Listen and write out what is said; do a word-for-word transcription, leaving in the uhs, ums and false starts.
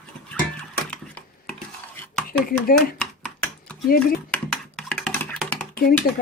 Bu şekilde yedirip kemik de.